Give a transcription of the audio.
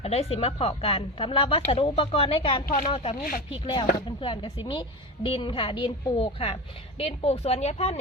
ก็เลยสิมาเพาะกันสำหรับวัสดุอุปกรณ์ในการเพาะนอกจากมีบักพริกแล้วค่ะเพื่อนๆก็สิมีดินค่ะ ดินปลูกค่ะ ดินปลูกสวนยายพันธุ์